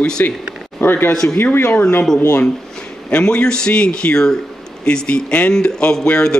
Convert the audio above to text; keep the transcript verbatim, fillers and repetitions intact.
We see. All right, guys, so here we are in number one, and what you're seeing here is the end of where the